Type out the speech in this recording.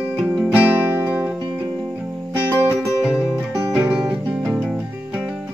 (no speech)